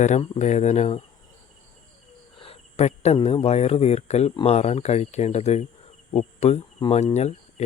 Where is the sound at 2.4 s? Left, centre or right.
Left.